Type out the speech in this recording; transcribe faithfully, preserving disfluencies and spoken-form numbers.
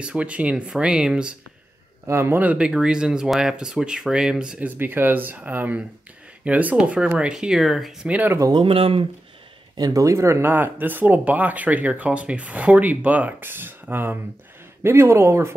Switching frames. Um, one of the big reasons why I have to switch frames is because, um, you know, this little frame right here, it's made out of aluminum, and believe it or not, this little box right here cost me forty bucks. Um, maybe a little over